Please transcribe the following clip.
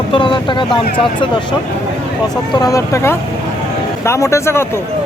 75,000 টাকা দাম চাচ্ছে দর্শক, 75,000 টাকা দাম উঠেছে কত?